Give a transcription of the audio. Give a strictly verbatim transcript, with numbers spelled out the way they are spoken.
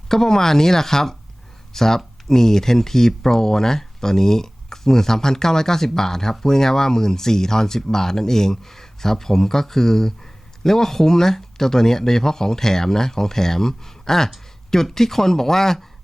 ก็ประมาณนี้แหละครับ สำหรับMi เท็น ที Pro นะ ตัวนี้ หมื่นสามพันเก้าร้อยเก้าสิบ บาทครับ พูดง่ายๆว่า หมื่นสี่พันทอน สิบ บาทนั่นเองสำหรับผมก็คือ เรียกว่าคุ้มนะเจ้าตัวนี้โดยเฉพาะของแถมนะ ของแถม อ่ะ จุดที่คนบอกว่า